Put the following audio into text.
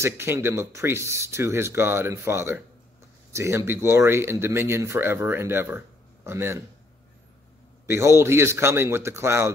A kingdom of priests to his God and Father. To him be glory and dominion forever and ever. Amen. Behold, he is coming with the clouds.